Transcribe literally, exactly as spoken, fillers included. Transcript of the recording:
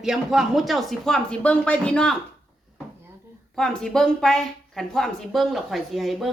เตรียมพร้อมหมู่เจ้าสิพร้อมสิเบิ่งไปพี่น้อง พร้อมสิเบิ่งไปคันพร้อมสิเบิ่งแล้วข่อยสิให้เบิ่ง